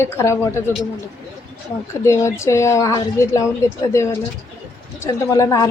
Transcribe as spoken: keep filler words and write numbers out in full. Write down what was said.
खराब वाटत होतं मला. मग देवाचे हारबीर लावून घेतलं देवाला. त्याच्यानंतर मला नारळ.